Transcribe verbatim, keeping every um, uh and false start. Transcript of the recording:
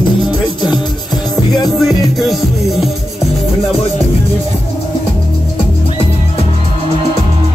Sike.